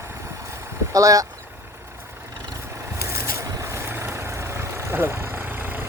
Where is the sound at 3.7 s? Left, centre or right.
Right.